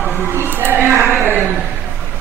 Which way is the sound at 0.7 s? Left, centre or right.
Right.